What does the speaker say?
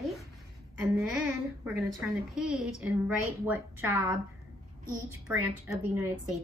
And then we're going to turn the page and write what job each branch of the United States.